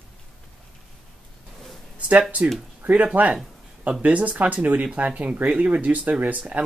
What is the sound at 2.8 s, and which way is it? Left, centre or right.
Speech, right.